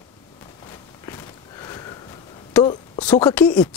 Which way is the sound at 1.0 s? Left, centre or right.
Centre.